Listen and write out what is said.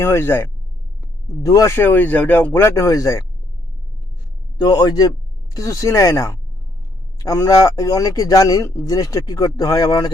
হয়ে যায়, ধোঁয়াশে হয়ে যায়, ওটা গোলাটে হয়ে যায়। তো ওই যে কিছু চিনায় না। আমরা অনেকে জানি জিনিসটা কি করতে হয়, আবার অনেকে।